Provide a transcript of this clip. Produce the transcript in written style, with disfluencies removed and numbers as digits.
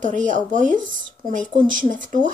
طرية أو بايظ وما يكونش مفتوح.